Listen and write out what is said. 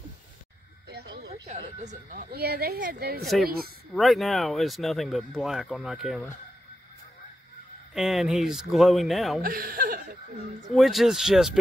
Yeah. Look at it, does it not look Yeah, they had those. See, right now it's nothing but black on my camera. And he's glowing now, which is just